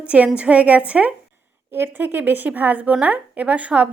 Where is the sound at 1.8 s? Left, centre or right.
Right.